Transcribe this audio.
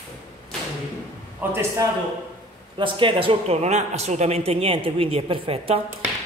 Quindi ho testato la scheda sotto, non ha assolutamente niente, quindi è perfetta.